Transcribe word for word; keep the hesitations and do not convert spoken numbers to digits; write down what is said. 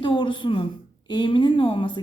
Doğrusunun eğiminin ne olması